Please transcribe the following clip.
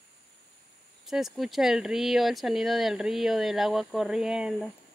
Se escucha el río, el sonido del río, del agua corriendo.